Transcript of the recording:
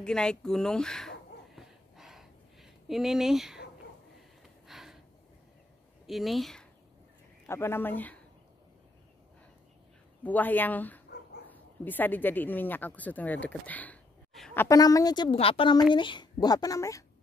Lagi naik gunung. Ini nih. Ini apa namanya? Buah yang bisa dijadiin minyak. Aku syuting dari deket. Apa namanya, Cik? Bunga apa namanya nih? Buah apa namanya?